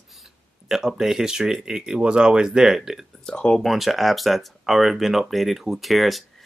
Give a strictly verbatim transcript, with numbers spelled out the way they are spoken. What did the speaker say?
The update history, it, it was always there. There's a whole bunch of apps that's already been updated. Who cares?